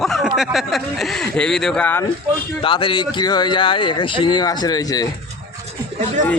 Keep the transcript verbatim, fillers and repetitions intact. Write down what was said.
Heavy দোকান, তাড়াতাড়ি বিক্রি হয়ে যায়। এখানে শিঙি মাছ রয়েছে।